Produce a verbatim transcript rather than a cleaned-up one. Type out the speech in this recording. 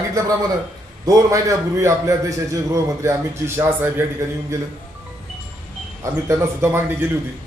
सांगितल्याप्रमाणे दोन महिन्यापूर्वी आपल्या देशाचे गृहमंत्री अमितजी शाह साहेब या ठिकाणी येऊन गेले. आम्ही त्यांना सुद्धा मागणी केली होती.